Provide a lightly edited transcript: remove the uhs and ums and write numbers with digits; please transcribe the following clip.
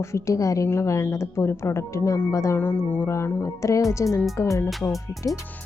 Profit കാര്യങ്ങൾ വേണ്ടത്. ഇപ്പോൾ ഒരു പ്രൊഡക്റ്റിന് 50 ആണോ 100 ആണോ എത്രയാണ് വെച്ചാൽ നിങ്ങൾക്ക് വേണ്ട പ്രോഫിറ്റ്.